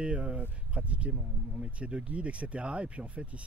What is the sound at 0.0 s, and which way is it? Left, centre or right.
Speech, right.